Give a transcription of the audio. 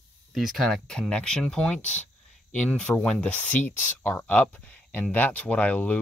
These kind of connection points in for when the seats are up, and that's what I